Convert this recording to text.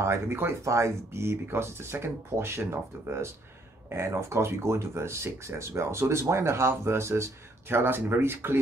And we call it 5b because it's the second portion of the verse. And of course, we go into verse 6 as well. So this 1.5 verses tell us in very clear